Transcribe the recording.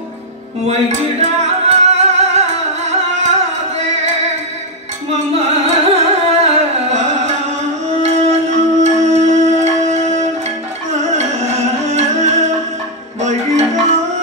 വൈകിടാതെ മമ.